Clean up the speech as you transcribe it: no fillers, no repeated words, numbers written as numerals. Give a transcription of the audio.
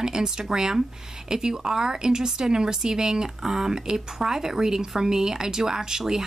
Instagram. If you are interested in receiving a private reading from me, I do actually